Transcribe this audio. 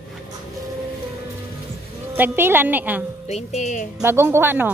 Tagpila ni ah. 20. Bagong kuha no.